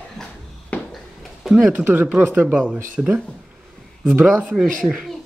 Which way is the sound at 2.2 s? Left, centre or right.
Right.